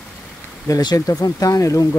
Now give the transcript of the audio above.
Delle 100 fontane lungo